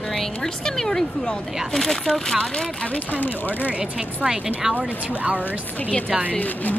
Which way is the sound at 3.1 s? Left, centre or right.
Left.